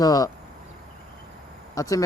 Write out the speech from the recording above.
아침에.